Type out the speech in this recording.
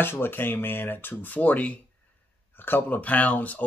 Joshua came in at 240, a couple of pounds